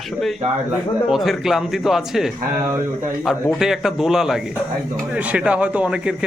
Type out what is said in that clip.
আসলে পথের ক্লান্তি তো আছে, হ্যাঁ, ওটাই। আর বোটে একটা দোলা লাগে, একদম। সেটা হয়তো অনেকের।